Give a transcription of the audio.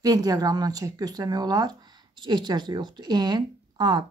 Venn diaqramından çəkib göstərmək olar. Heç ehtiyac da yoxdur. N, A,